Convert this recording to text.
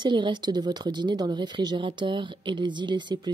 Les restes de votre dîner dans le réfrigérateur et les y laisser.